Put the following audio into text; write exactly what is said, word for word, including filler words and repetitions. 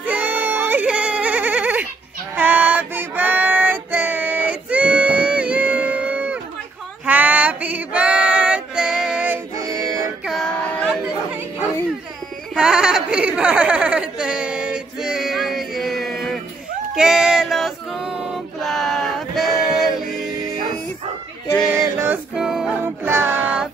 To you. Happy birthday to you. Happy birthday, dear Kylie. Happy birthday to you. Que los cumpla feliz. Que los cumpla.